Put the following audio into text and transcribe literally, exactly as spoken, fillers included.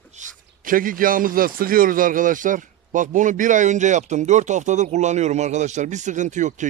Kekik yağımızı da sıkıyoruz arkadaşlar. Bak bunu bir ay önce yaptım. dört haftadır kullanıyorum arkadaşlar. Bir sıkıntı yok.